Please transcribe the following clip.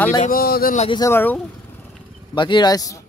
ভাল লাগিব যেন লাগিছে বাৰু। বাকী ৰাইজ।